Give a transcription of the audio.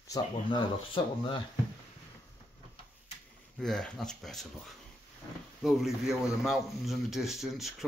It's that one there, look. It's that one there. Yeah, that's better, look. Lovely view of the mountains in the distance.